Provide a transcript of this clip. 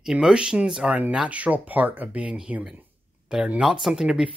Emotions are a natural part of being human. They are not something to be